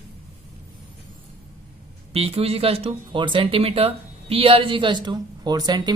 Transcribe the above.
PQ is equals to 4 centimeter, PR is equals to 4 cm.